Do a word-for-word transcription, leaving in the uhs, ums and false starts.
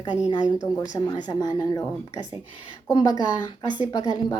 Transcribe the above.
Kanina yung tungkol sa mga sama ng loob. Kasi, kumbaga, kasi pag halimbawa,